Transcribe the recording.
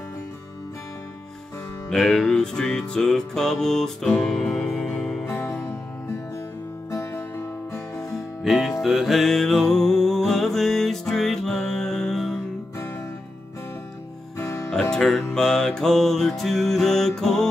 Narrow streets of cobblestone, 'neath the halo of a street lamp, I turned my collar to the cold.